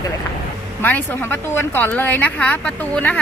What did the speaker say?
กันเลยค่ะ มาในส่วนของประตูกันก่อนเลยนะคะ ประตูนะคะ